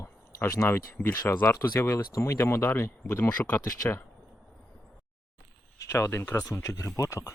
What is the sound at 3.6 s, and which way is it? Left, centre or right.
Speech, left.